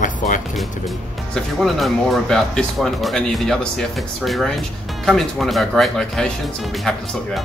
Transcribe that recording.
Wi-Fi connectivity. So if you want to know more about this one or any of the other CFX3 range, come into one of our great locations and we'll be happy to sort you out.